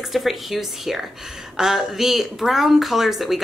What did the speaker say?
Different hues here. The brown colors that we